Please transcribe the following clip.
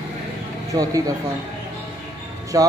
चौथी दफ़ा। 4।